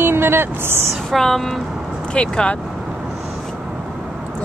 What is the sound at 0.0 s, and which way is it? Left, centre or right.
Speech, right.